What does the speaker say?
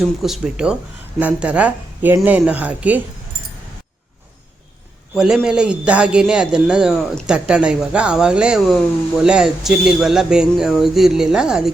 ಚುಮ್ಕಿಸ್ಬಿಟ್ಟು ನಂತರ ಎಣ್ಣೆಯನ್ನು ಹಾಕಿ ಒಲೆ ಮೇಲೆ ಇದ್ದ ಹಾಗೇ ಅದನ್ನು ತಟ್ಟೋಣ. ಇವಾಗ ಆವಾಗಲೇ ಒಲೆ ಹಚ್ಚಿರ್ಲಿಲ್ವಲ್ಲ, ಇದು ಇರಲಿಲ್ಲ ಅದಕ್ಕೆ.